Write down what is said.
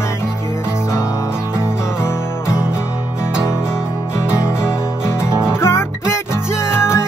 Blankets off the floor. Carpet to